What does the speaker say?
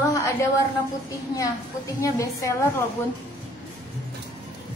Ada warna putihnya. Putihnya best seller loh, Bun.